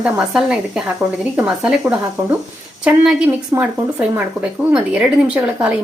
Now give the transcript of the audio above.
ಮಸಾಲೆನ ಇದಕ್ಕೆ ಹಾಕೊಂಡಿದ್ದೀನಿ. ಈಗ ಮಸಾಲೆ ಕೂಡ ಹಾಕೊಂಡು ಚೆನ್ನಾಗಿ ಮಿಕ್ಸ್ ಮಾಡಿಕೊಂಡು ಫ್ರೈ ಮಾಡ್ಕೋಬೇಕು. ಒಂದು 2 ನಿಮಿಷಗಳ ಕಾಲ.